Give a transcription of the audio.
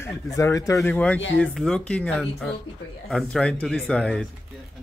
It's a returning one. Yes. He is looking and trying to decide.